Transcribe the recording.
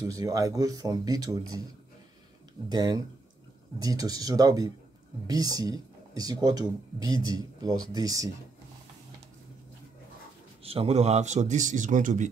To C. I go from B to D, then D to C. So that will be BC is equal to BD plus DC. So I'm going to have, so this is going to be